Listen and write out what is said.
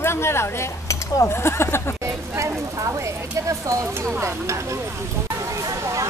咱个老咧。开幕茶会叫做苏州人。